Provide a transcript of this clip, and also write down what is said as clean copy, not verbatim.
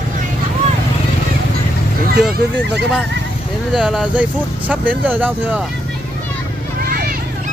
Kính thưa quý vị và các bạn, đến bây giờ là giây phút sắp đến giờ giao thừa.